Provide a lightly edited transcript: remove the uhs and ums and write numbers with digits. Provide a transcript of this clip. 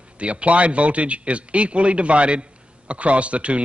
The applied voltage is equally divided across the two.